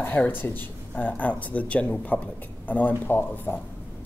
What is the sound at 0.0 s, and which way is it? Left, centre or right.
A woman's voice, left.